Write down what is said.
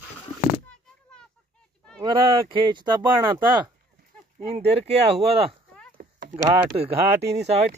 और खेच ता बाणा था इन देर क्या हुआ था, घाट घाट ही नहीं सा।